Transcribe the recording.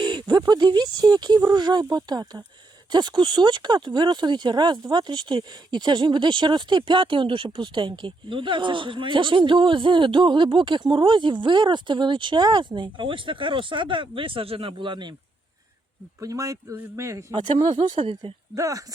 Ви подивіться, який врожай батата. Це з кусочка виросло, дивіться, раз, два, три, чотири. І це ж він буде ще рости, п'ятий он дуже пустенький. Ну да, це ж має Це ж він до глибоких морозів виросте величезний. А ось така розсада висаджена була ним. Понімаєте, ми. А це можна знов садити? Да.